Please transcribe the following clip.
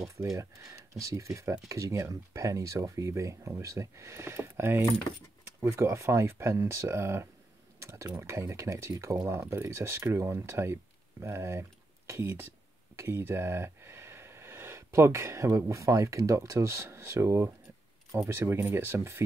Off there and see if they fit, because you can get them pennies off eBay, obviously. We've got a 5-pin, I don't know what kind of connector you call that, but it's a screw-on type keyed plug with 5 conductors. So obviously we're going to get some